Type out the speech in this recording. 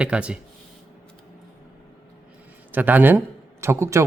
때까지. 자, 나는 적극적으로.